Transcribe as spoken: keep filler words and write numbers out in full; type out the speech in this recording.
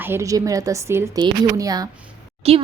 बाहेर जे मिळत असतील ते घेऊन या. किंवा.